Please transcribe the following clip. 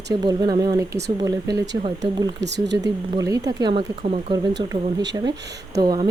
বলবেন। আমি অনেক কিছু বলে ফেলেছি, হয়তো ভুল কিছু যদি বলেই তাকে আমাকে ক্ষমা করবেন ছোটো বোন হিসাবে। তো আমি।